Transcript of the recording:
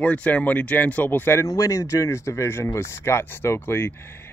Award ceremony, Jan Sobel said, and winning the juniors division was Scott Stokely.